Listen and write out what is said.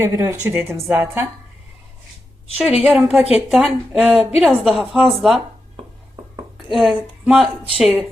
Bir ölçü dedim zaten. Şöyle yarım paketten biraz daha fazla.